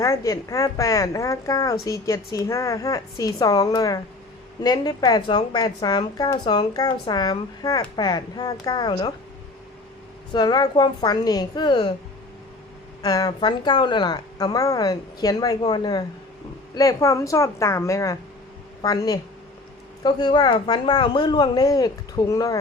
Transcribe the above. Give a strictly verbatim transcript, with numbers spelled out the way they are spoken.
ห้าเจ็ดห้าแปดห้าเก้าสี่เจ็ดสี่ห้าห้าสี่สองเนาะ เน้นที่แปดสองแปดสามเก้าสองเก้าสามห้าแปดห้าเก้าเนาะ ส่วนว่าความฝันนี่คือ อ่าฝันเก้านั่นแหละเอามาเขียนไว้ก่อนนะ เลขความชอบตามไหมคะ ฝันเนี่ย ก็คือว่าฝันว่าเอามือล้วงในถุงเนาะ